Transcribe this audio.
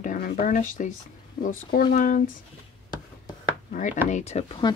Down and burnish these little score lines. All right, I need to punch.